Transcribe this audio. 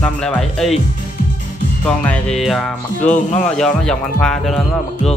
507i. Con này thì mặt gương nó là do nó dòng Alpha cho nên nó là mặt gương.